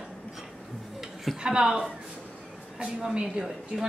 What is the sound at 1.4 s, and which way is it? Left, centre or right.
Speech, right.